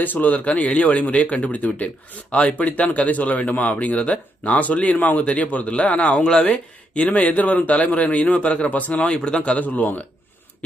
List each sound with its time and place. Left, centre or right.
0.0 s speech: left